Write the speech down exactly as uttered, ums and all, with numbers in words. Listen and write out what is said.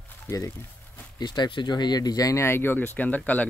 ये देखिए इस टाइप से जो है ये डिजाइनें आएगी और इसके अंदर कलर।